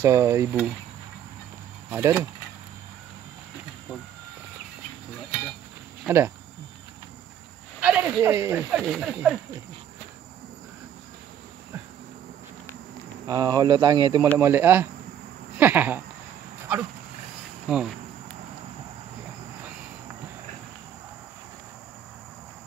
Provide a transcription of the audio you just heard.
Ibu. Ada tu. Ada. Ada ni. Holo tange tu molek-molek ah. Aduh.